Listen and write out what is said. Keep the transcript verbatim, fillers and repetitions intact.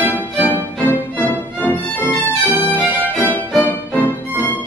(no speech)